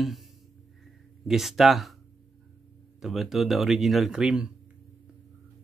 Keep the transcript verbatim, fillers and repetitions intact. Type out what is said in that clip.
Gesta. Ito ba ito? The original cream.